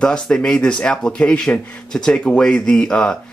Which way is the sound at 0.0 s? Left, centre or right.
Centre.